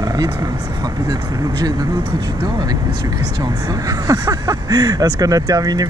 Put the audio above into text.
Rythme, ça fera peut-être l'objet d'un autre tuto avec monsieur Christian Anso. Est-ce qu'on a terminé?